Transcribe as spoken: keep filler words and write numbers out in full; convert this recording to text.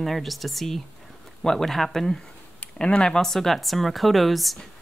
There just to see what would happen. And then I've also got some rocotos.